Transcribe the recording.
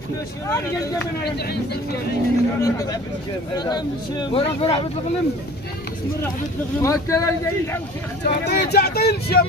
ورا في رحبة الغنم. تعطي الشام.